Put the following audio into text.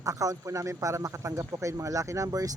Account po namin para makatanggap po kayo ng mga lucky numbers.